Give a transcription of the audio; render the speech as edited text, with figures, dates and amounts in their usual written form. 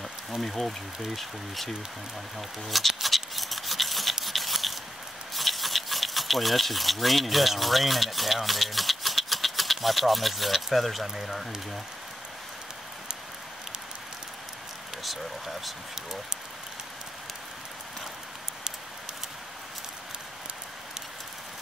Let me hold your base for you too. That might help a little. Boy, that's just raining Just down. Raining it down, dude. My problem is the feathers I made aren't. There you go. Just so it'll have some fuel.